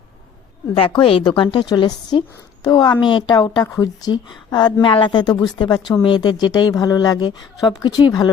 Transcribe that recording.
দেখো এই দোকানটায় চলে এসেছি। তো আমি এটা ওটা খুঁজছি। আর মেলাতে তো বুঝতে পারছো মেয়েদের যেটাই ভালো লাগে সব কিছুই ভালো।